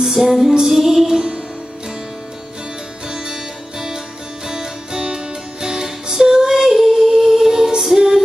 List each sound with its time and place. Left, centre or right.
0.0 s music: centre
1.0 s music: right
4.5 s music: right